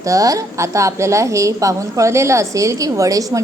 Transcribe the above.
तर आता आपल्याला हे पाहून कळलेलं असेल की वडेश.